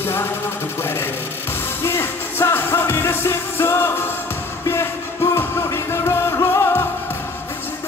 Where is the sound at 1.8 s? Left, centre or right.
Left.